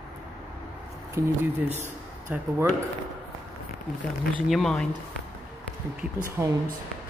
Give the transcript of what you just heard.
Can you do this type of work without losing your mind in people's homes?